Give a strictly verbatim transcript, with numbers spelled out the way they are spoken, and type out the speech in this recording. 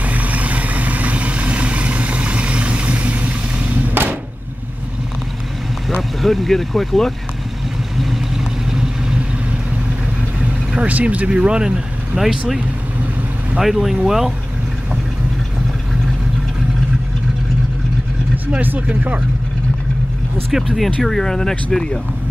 Drop the hood and get a quick look. Car seems to be running nicely, idling well. It's a nice looking car. We'll skip to the interior on the next video.